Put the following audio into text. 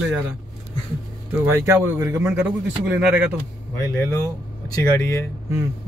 ले जा रहा। तो भाई क्या बोलोगे, रिकमेंड करोगे किसी को लेना रहेगा तो? भाई ले लो, अच्छी गाड़ी है।